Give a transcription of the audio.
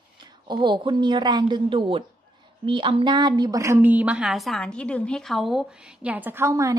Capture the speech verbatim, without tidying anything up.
โอ้โห คุณมีแรงดึงดูด มีอำนาจ มีบารมีมหาศาลที่ดึงให้เขาอยากจะเข้ามา